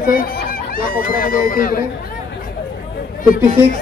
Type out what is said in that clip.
या कोपऱ्यामध्ये यायचं इकडे. 56.